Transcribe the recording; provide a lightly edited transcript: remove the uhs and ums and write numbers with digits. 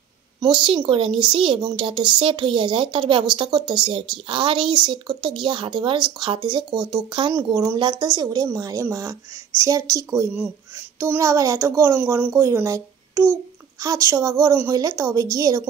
মসৃণ করে নিছি এবং যাতে সেট হইয়া যায় তার ব্যবস্থা করতেছি আর কি। আর এই সেট করতে গিয়া হাতে যে কতক্ষণ গরম লাগতেছে, ওরে মারে মা, সে আর কি কইমু। তোমরা আবার এত গরম গরম কইরো না, একটু হাত সবা গরম হইলে তবে গিয়ে এরকম।